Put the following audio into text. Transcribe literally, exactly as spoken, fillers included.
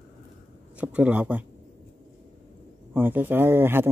Sắp sửa lột rồi. Còn cái cỡ hai trăm.